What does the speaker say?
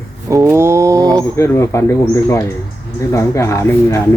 โอ้ เมื่อคืนมาฝันได้อุ้มเด็กน้อย เด็กน้อยมันก็ 51 51